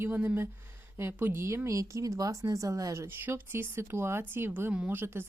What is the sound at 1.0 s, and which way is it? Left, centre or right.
Speech, right.